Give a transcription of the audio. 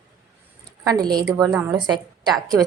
കണ്ടില്ലേ, ഇതുപോലെ നമ്മൾ സെറ്റാക്കി.